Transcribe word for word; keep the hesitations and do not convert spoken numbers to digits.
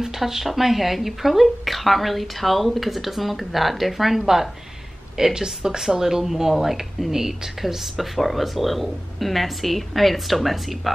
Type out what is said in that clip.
I've touched up my hair. You probably can't really tell because it doesn't look that different, but it just looks a little more like neat because before it was a little messy. I mean, it's still messy, but.